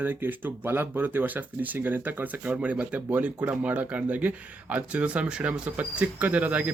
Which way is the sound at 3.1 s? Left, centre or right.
Right.